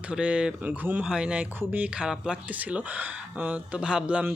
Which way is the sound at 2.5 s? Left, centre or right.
Right.